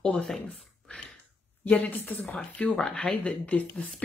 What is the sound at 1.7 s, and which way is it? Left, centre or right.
Speech, left.